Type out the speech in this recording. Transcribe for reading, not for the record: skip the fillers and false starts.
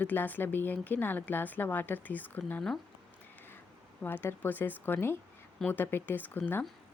గ్లాసుల బియ్యంకి 4 గ్లాసుల వాటర్ తీసుకున్నాను. వాటర్ పోసేసుకొని మూత పెట్టేసుకుందాం.